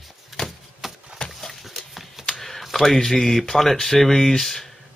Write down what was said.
Crazy Planet series.